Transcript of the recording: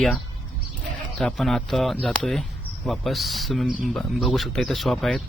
या. तर आपण आता जातोय वापस. तुम्ही बघू शकता, इथं शॉप आहेत.